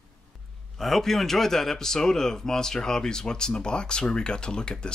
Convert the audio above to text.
I hope you enjoyed that episode of Monster Hobbies What's in the Box, where we got to look at this